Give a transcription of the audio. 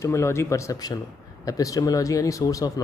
Epistemology perception हो। Epistemology यानी source of.